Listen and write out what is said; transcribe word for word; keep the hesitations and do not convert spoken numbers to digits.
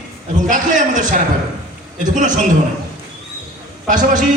এবং ডাকলে আমাদের সাড়া পাবেন, এতে কোনো সন্দেহ নেই। পাশাপাশি।